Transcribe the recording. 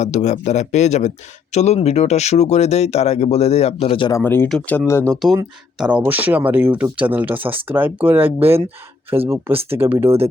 মাধ্যমে আপনারা পেয়ে যাবেন। চলুন ভিডিওটা শুরু করে দেই। তার আগে বলে দেই, আপনারা যারা আমার ইউটিউব চ্যানেলে নতুন তারা অবশ্যই আমার ইউটিউব চ্যানেলটা সাবস্ক্রাইব করে রাখবেন। ফেসবুক পেজ থেকে ভিডিও।